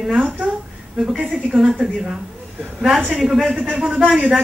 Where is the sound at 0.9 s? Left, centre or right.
Centre.